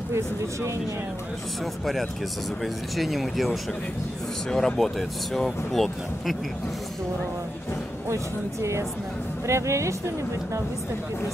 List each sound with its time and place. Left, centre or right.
2.6 s speech: centre
4.5 s speech: centre
8.1 s speech: right